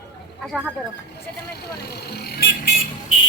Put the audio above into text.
আসো, হাত ধরো।